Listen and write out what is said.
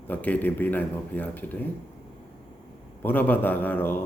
သူကယ်တင်ပေးနိုင်သောဘုရားဖြစ်တယ်။ဗုဒ္ဓဘာသာကတော့။